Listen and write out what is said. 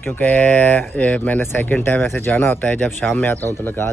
क्योंकि मैंने second time ऐसे जाना होता है, जब शाम में आता हूँ तो लगा।